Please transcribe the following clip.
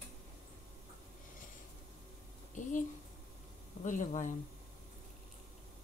И выливаем.